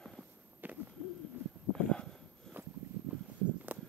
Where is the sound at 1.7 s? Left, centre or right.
Centre.